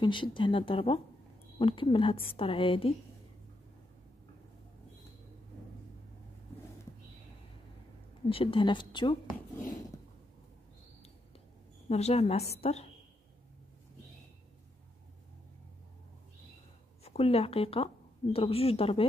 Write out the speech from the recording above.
نشد هنا الضربة ونكمل هاد السطر عادي. نشد هنا في الثوب، نرجع مع السطر، في كل عقيقة نضرب جوج ضربات.